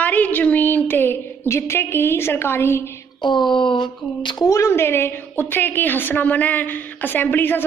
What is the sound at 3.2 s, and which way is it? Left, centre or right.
Speech, left.